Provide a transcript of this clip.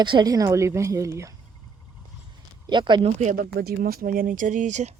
એક સાઈડ છે ને ઓલી ભેંસ જોઈ લ્યો, એક જ નુખી, બાકી બધી મસ્ત મજાની ચરી છે.